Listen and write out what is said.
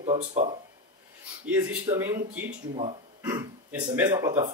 O disparo. E existe também um kit de essa mesma plataforma.